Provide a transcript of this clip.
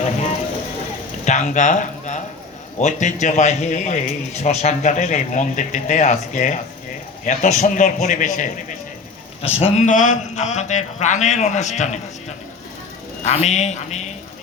ডাঙ্গা ঐতিহ্যবাহী এই শ্মশানঘাটের এই মন্দিরটিতে আজকে এত সুন্দর পরিবেশে একটা সুন্দর আপনাদের প্রাণের অনুষ্ঠানে আমি।